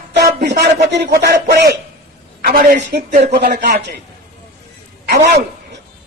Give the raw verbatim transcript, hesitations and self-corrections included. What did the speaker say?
বিচারপতির কথার পরে আমাদের শিখদের কথা লেখা আছে এবং।